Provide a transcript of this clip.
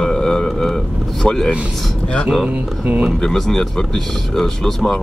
Vollends. Ja. Ne? Und wir müssen jetzt wirklich Schluss machen.